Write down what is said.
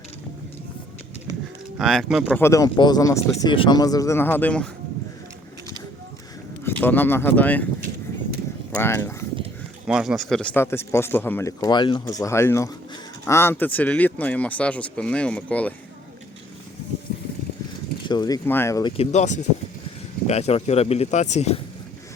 А як ми проходимо повз Анастасію, що ми завжди нагадуємо? Хто нам нагадає? Правильно. Можна скористатись послугами лікувального, загального, антицелюлітного масажу спини у Миколи. Чоловік має великий досвід, 5 років реабілітації.